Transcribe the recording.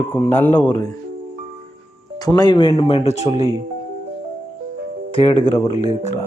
நல்ல ஒரு துணை வேண்டும் என்று சொல்லி தேடுகிறவர்கள் இருக்கிறார்.